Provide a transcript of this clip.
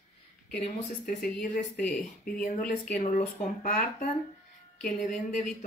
Queremos seguir pidiéndoles que nos los compartan, que le den dedito.